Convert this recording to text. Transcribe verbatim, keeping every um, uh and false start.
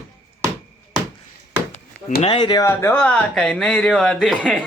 નહીં રેવા દો, આ કઈ નહીં રેવા દે.